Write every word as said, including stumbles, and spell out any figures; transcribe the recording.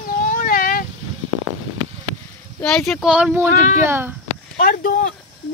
मोर है। गाइस एक और मोर दिख गया। और दो।